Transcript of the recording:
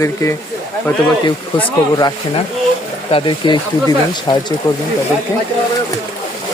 তাদেরকে হয়তোবা কেউ খোঁজ খবর রাখে না, তাদেরকে একটু দিবেন, সাহায্য করবেন তাদেরকে।